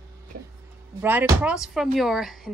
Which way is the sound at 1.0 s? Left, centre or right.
Centre.